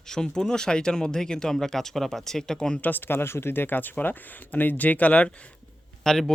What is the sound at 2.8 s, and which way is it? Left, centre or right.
Speech, left.